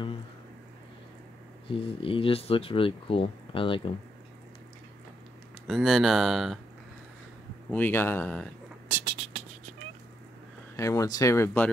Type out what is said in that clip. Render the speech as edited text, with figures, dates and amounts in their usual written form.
He just looks really cool. I like him. And then we got everyone's favorite